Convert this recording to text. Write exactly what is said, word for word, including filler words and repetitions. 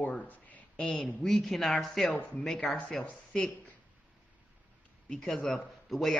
And we can ourselves make ourselves sick because of the way.